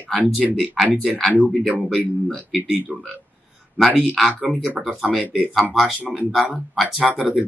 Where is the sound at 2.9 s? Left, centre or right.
Centre.